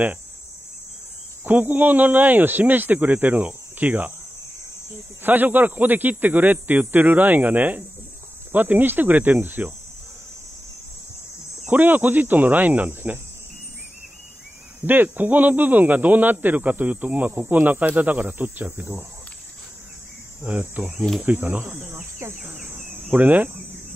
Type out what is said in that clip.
ね。ここのラインを示してくれてるの、木が。最初からここで切ってくれって言ってるラインがね、こうやって見せてくれてるんですよ。これがコジットのラインなんですね。で、ここの部分がどうなってるかというと、まあ、ここ中枝だから取っちゃうけど、見にくいかな。これね。